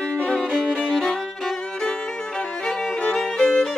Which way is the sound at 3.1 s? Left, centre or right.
Centre.